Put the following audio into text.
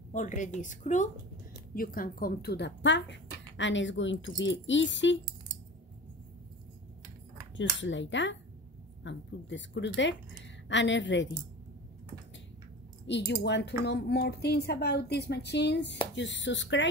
Already screwed, you can come to the part and it's going to be easy, just like that, and put the screw there and it's ready. If you want to know more things about these machines, just subscribe.